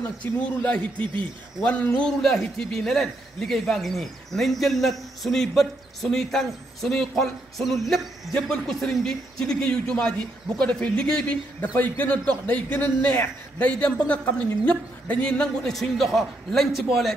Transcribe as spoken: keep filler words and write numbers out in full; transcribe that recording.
Nag ci Nurullahi T V, wan Nurullahi T V ne leen liggéey baa ngi nii. Nañ jël nag suñuy bët, suñuy tànk, suñuy xol, suñu lépp jébbal ko sëriñ bi ci liggéeyu jumaa ji. Bu ko defee liggéey bi dafay gën a dox, day gën a neex, day dem ba nga xam ne ñun ñëpp dañuy nangu ne suñ loxo lañ ci boole.